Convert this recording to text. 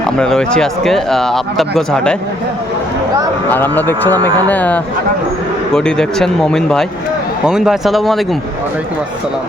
আমরা রয়েছি আজকে আফতাবগঞ্জ হাটে। আর আমরা দেখছিলাম এখানে গড়ি দেখছেন মমিন ভাই। মমিন ভাই, সালামু আলাইকুম। ওয়ালাইকুম আসসালাম।